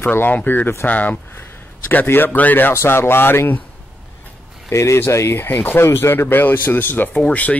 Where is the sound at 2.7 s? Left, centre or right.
Left.